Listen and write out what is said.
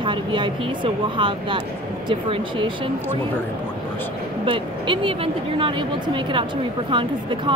Had a VIP, so we'll have that differentiation for you. I'm a very important person. But in the event that you're not able to make it out to ReaperCon, because the con